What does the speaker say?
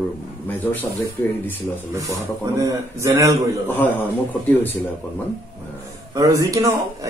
Major ছাবজেক্টটো এৰি দিছিলোঁ আচলতে পঢ়াটো অকণমান। মানে জেনেৰেল কৰি ল'লে। হয়, মোৰ ক্ষতি হৈছিলে অকণমান। আৰু যি কি নহওক।